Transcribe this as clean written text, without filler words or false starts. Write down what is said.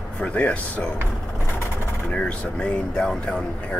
For this. So, and there's the main downtown area.